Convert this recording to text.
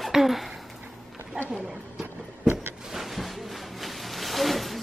Okay, now.